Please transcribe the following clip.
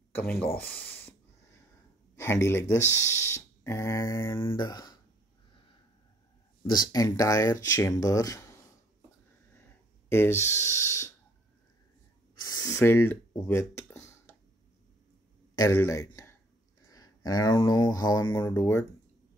Coming off handy like this, and this entire chamber is filled with Araldite, and I don't know how I'm going to do it.